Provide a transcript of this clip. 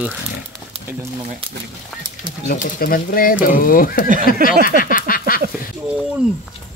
Ay, doon mamaya. Lungkot ka man, pre. Oh. Yun!